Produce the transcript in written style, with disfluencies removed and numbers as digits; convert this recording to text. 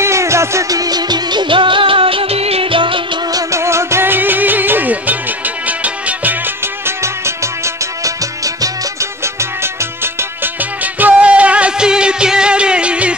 رسدی ویران ویران ہو گئی۔ کوئی ایسی تیری۔